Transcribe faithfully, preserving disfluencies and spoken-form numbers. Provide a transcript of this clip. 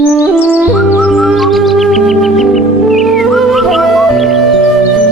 (no speech)